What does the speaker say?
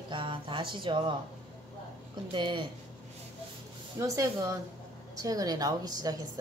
다 아시죠? 근데 요 색은 최근에 나오기 시작했어요.